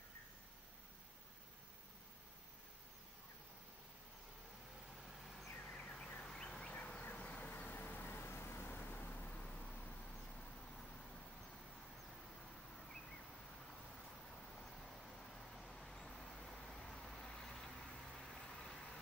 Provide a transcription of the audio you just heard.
(no speech)